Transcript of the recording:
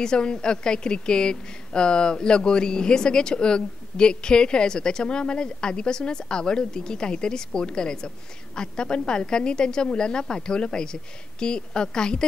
जाऊन काही क्रिकेट, लगोरी हे सगळे खेळ खेळायचो. त्याच्यामुळे आम्हाला आधीपासूनच आवड होती की काहीतरी स्पोर्ट करायचं. आत्ता पण पालकांनी त्यांच्या मुलांना पाठवलं पाहिजे की काहीतरी.